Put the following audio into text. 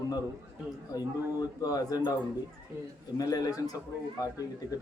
ఉన్నారు, హిందుత్వ ఎజెండా ఉంది. MLA elections అప్పుడు పార్టీకి టికెట్.